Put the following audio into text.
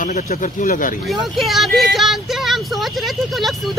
का चक्कर क्यों लगा रही है? क्योंकि अभी जानते हैं, हम सोच रहे थे कि लोग।